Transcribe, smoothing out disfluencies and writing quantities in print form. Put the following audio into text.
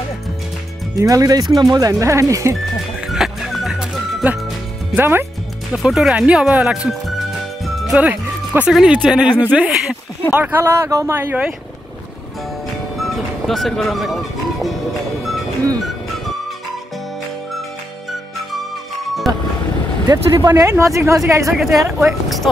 हिमालय त स्कुलमा मजा हान्दा नि। ल जाऊँ है, ल फोटोहरू हान्ने अब लाग्छु। तर कसैको नि इच्छा छैन खिच्नु चाहिँ। अर्खाला गाउँमा आइयो है दसैँको रमाइलो। देवचुली पनि है नजिक नजिक आइसकेको छ यार। ओए कस्तो।